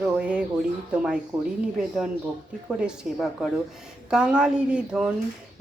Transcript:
হে হরি তোমায় করি নিবেদন, ভক্তি করে সেবা করো কাঙালিরই ধন।